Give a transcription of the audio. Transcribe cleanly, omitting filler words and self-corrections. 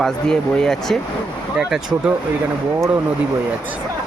পাশ দিয়ে বয়ে যাচ্ছে। এটা একটা ছোট, ওইখানে বড় নদী বয়ে যাচ্ছে।